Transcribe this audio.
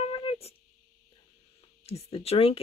It's the drink.